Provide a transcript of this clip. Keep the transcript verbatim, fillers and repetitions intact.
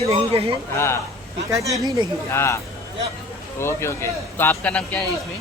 नहीं रहे, हाँ पिताजी भी नहीं रहे। हाँ, ओके ओके। तो आपका नाम क्या है इसमें?